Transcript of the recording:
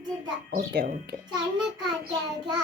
Okay okay.